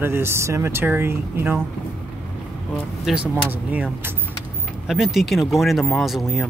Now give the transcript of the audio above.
Of this cemetery, you know. Well, there's a mausoleum. I've been thinking of going in the mausoleum.